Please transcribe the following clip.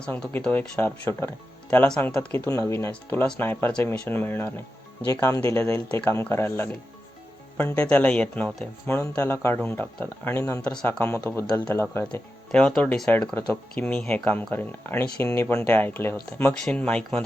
सांगतो की तो एक शार्प शूटर आहे. त्याला सांगतात की तू नवीन आहेस, तुला स्नायपरचे मिशन मिळणार नाही, जे काम दिले जाईल ते काम करायला लागेल. पण ते त्याला येत नव्हते म्हणून त्याला काढून टाकतात. आणि नंतर साकामोतोबद्दल त्याला कळते, तेव्हा तो डिसाईड करतो की मी हे काम करेन. आणि शिननी पण ते ऐकले होते. मग शिन माईकमध्ये.